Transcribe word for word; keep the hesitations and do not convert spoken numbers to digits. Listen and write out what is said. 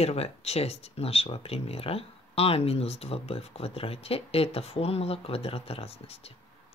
Первая часть нашего примера: а минус два бэ в квадрате – это формула квадрата разности.